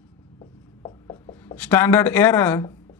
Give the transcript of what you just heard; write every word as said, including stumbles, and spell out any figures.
Standard error.